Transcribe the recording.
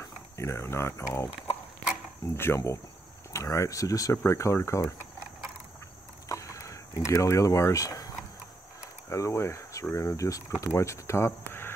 You know, not all jumbled. All right, so just separate color to color and get all the other wires out of the way. So we're going to just put the whites at the top.